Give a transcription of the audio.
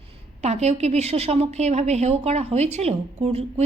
তাকেও কি বিশ্ব সমক্ষে এভাবে হেয় করা হয়েছিল?